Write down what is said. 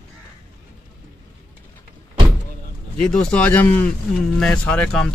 जी दोस्तों, आज हमने सारे काम।